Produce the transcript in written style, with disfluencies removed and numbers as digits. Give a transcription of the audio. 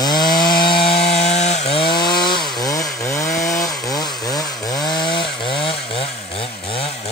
(no speech)